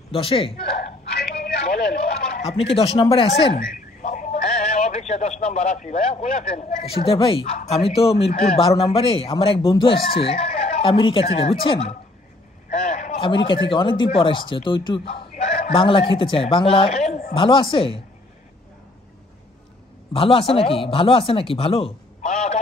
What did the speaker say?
10-এ? বলেন। আপনি কি 10 নম্বরে আছেন? হ্যাঁ হ্যাঁ, অফিসে 10 নম্বর আছি। ভাইয়া কই আছেন? শিকদার ভাই, আমি তো মিরপুর 12 নম্বরে। আমার এক বন্ধু আসছে আমেরিকা থেকে, বুঝছেন? হ্যাঁ। আমেরিকা থেকে অনেকদিন পর আসছে, তো একটু বাংলা খেতে চায়। বাংলা ভালো আছে? ভালো আছে নাকি? ভালো আছে নাকি? ভালো। হ্যাঁ।